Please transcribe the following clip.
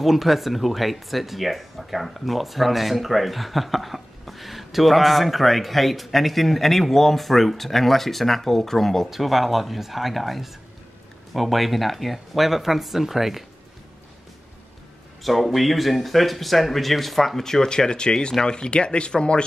One person who hates it. Yeah, I can. And what's her name? Francis and Craig. Francis and Craig hate anything, any warm fruit, unless it's an apple crumble. Two of our lodgers. Hi guys. We're waving at you. Wave at Francis and Craig. So we're using 30% reduced fat mature cheddar cheese. Now if you get this from Morris